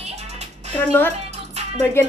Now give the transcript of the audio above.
Keren banget bagian.